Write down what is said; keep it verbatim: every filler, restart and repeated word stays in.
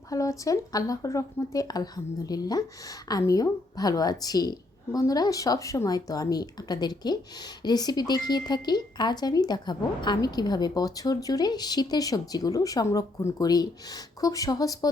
ভালো আছেন। আল্লাহর রহমতে আলহামদুলিল্লাহ আমিও ভালো আছি। বন্ধুরা, সব সময় তো আমি আপনাদেরকে রেসিপি দেখিয়ে থাকি। আজ আমি দেখাবো আমি কিভাবে বছর জুড়ে শীতের সবজিগুলো সংরক্ষণ করি খুব সহজ।